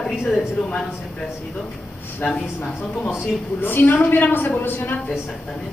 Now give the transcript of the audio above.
Crisis del ser humano siempre ha sido la misma, son como círculos. Si no, no hubiéramos evolucionado. Exactamente.